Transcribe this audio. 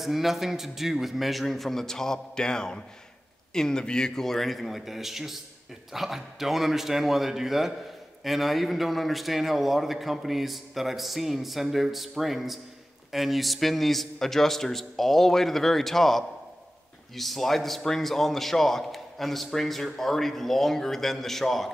Nothing to do with measuring from the top down in the vehicle or anything like that. It's just, I don't understand why they do that. And I even don't understand how a lot of the companies that I've seen send out springs and you spin these adjusters all the way to the very top, you slide the springs on the shock, and the springs are already longer than the shock.